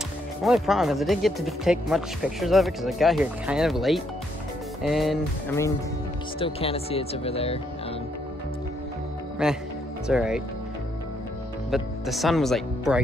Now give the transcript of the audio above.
Only problem is I didn't get to take much pictures of it because I got here kind of late. And I mean, you still kind of see it's over there. Meh, it's alright. But the sun was like bright.